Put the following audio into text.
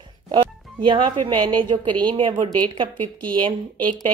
और यहाँ पे मैंने जो क्रीम है वो 1.5 कप व्हिप की है। एक।